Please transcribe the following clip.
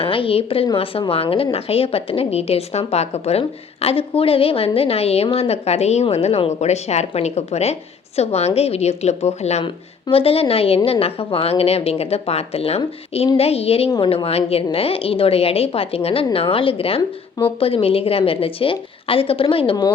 நான் ஏப்ரல் மாதம் வாங்கின நகையை பற்றின டீட்டெயில்ஸ் தான் பார்க்க போகிறோம். அது கூடவே வந்து நான் ஏமாந்த கதையும் வந்து நான் உங்கள் கூட ஷேர் பண்ணிக்க போகிறேன். ஸோ வாங்க வீடியோக்குள்ளே போகலாம். முதல்ல நான் என்ன நகை வாங்கினேன் அப்படிங்கிறத பார்த்துடலாம். இந்த இயரிங் ஒன்று வாங்கியிருந்தேன். இதோட எடை பார்த்திங்கன்னா 4 கிராம் 30 மில்லிகிராம் இருந்துச்சு. அதுக்கப்புறமா இந்த